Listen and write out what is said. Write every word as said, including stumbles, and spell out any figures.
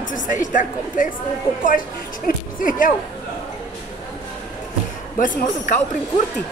Dus aici, în complex, cu un cocoș și nu știu eu. Bă, să mă duc, caut prin curte.